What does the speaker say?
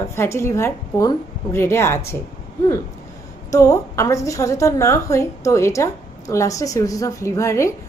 Fatty liver কোন গ্রেডে আছে। তো আমরা যদি সচেতন না হই তো এটা লাস্টে সিরোসিস অফ লিভারে।